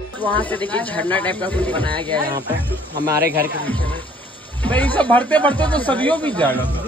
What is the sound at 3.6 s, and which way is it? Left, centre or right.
Speech, centre.